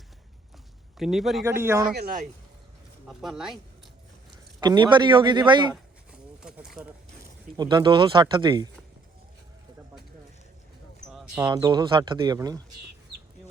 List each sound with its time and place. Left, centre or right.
0.9 s speech: centre
2.0 s speech: right
3.1 s speech: centre
4.6 s speech: centre
6.4 s speech: centre
7.5 s speech: centre
11.4 s speech: centre